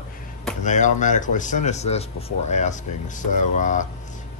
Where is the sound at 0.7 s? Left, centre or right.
Left.